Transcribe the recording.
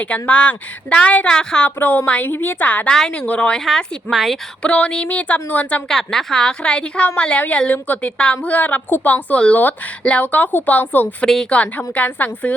กันบ้าง ได้ราคาโปรไหมพี่ๆจ๋าได้ 150ไหม โปรนี้มีจำนวนจำกัดนะคะ ใครที่เข้ามาแล้วอย่าลืมกดติดตามเพื่อรับคูปองส่วนลด แล้วก็คูปองส่งฟรีก่อนทำการสั่งซื้อ